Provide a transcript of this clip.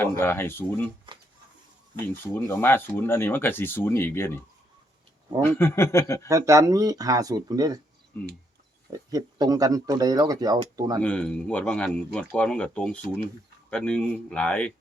ก็ให้ศูนย์ วิ่งศูนย์ก็มาศูนย์ อันนี้มันก็สิศูนย์อีกเด้นี่ ของพระอาจารย์มีห้าสูตรพุ้นเด้ เฮ็ดตรงกันตัวใดเราก็สิเอาตัวนั้น เออ งวดว่างั้น งวดก่อนมันก็ตรงศูนย์กับหนึ่งหลาย